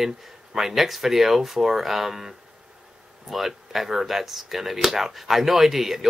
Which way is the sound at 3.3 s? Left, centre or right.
Centre.